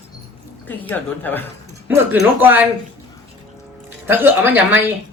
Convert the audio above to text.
คือเกี่ยวโดนใช่ไหม เมื่อกลืนลงก่อน ถ้าเอื้อเอามาหยำไหม